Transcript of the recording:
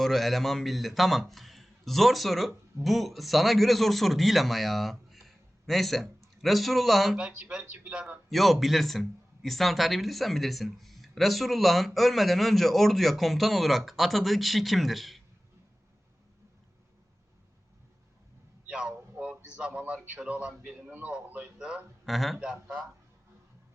Eleman bildi. Tamam. Zor soru. Bu sana göre zor soru değil ama ya. Neyse. Resulullah'ın Belki bilemem. Yo, bilirsin. İslam tarihi bilirsen bilirsin. Resulullah'ın ölmeden önce orduya komutan olarak atadığı kişi kimdir? Ya o bir zamanlar köle olan birinin oğluydu. Hı hı. Bir dakika.